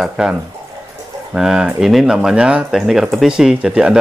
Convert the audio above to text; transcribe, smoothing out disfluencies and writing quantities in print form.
Nah, ini namanya teknik repetisi. Jadi Anda